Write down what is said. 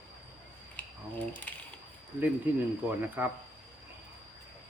เอา เล่มที่หนึ่งก่อนนะครับ